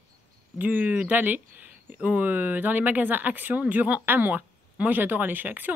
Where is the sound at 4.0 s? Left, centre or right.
Right.